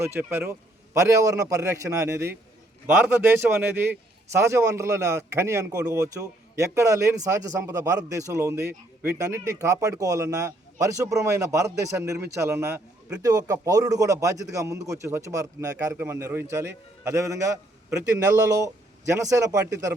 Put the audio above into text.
చెప్పారు. పర్యావరణ పరిరక్షణ అనేది, భారతదేశం అనేది సహజ వనరుల ఖని అనుకోవచ్చు. ఎక్కడా లేని సహజ సంపద భారతదేశంలో ఉంది. వీటన్నిటిని కాపాడుకోవాలన్నా, పరిశుభ్రమైన భారతదేశాన్ని నిర్మించాలన్నా ప్రతి ఒక్క పౌరుడు కూడా బాధ్యతగా ముందుకు వచ్చి స్వచ్ఛ భారత్ కార్యక్రమాన్ని నిర్వహించాలి. అదేవిధంగా ప్రతి నెలలో జనసేన పార్టీ తరఫున.